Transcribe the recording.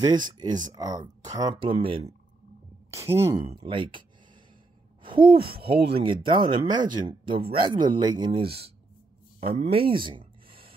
This is a compliment king. Like, whew, holding it down. Imagine the regular Layton is amazing.